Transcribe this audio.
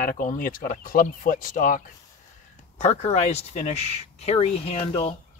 Only. It's got a clubfoot stock, Parkerized finish, carry handle.